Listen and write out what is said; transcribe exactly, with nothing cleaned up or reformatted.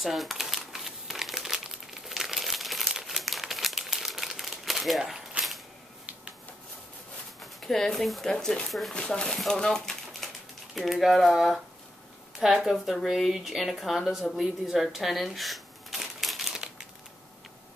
Cent. Yeah. Okay, I think that's it for stuff. Oh, no. Here we got a pack of the Rage Anacondas. I believe these are ten inch.